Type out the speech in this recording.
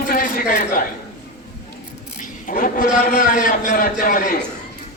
तुम्ही शिकायचं आहे. खूप उदाहरणं आहे आपल्या राज्यामध्ये.